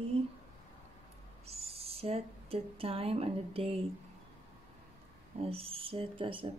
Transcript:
Set the time and the date. Set as a